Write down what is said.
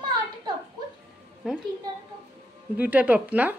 হ্যাঁ? দুইটা টপ না?